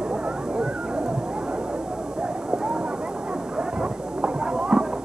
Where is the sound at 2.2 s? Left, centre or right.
Centre.